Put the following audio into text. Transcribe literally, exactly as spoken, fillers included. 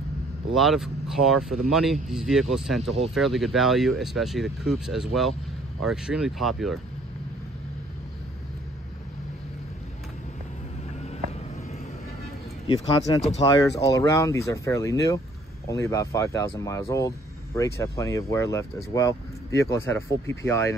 A lot of car for the money. These vehicles tend to hold fairly good value, especially the coupes as well, are extremely popular. You have Continental tires all around. These are fairly new, only about five thousand miles old. Brakes have plenty of wear left as well. Vehicle has had a full P P I.